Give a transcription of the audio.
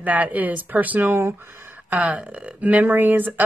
That is personal memories.